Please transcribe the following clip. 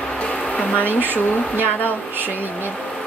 把马铃薯压到水里面。